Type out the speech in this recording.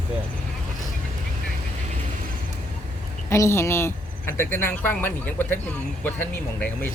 อันนี้ให้แน่ อันแต่ก็นางฟังมันนี่ยังบ่ทันมีหม่องใดเอาไม่